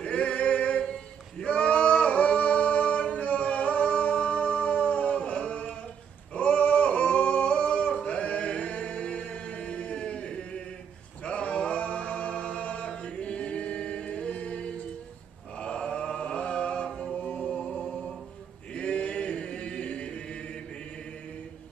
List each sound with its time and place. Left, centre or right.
0.0 s a sound: left
0.9 s singing: left
6.3 s a sound: left
11.2 s a capella: left
15.9 s music: left
17.2 s music: left
17.6 s mantra: centre
18.7 s choir: left